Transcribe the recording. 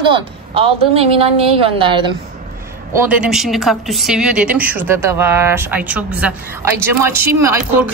Pardon. Aldığımı Emin anneye gönderdim. O dedim şimdi kaktüs seviyor dedim. Şurada da var. Ay çok güzel. Ay camı açayım mı? Ay korkuyorum.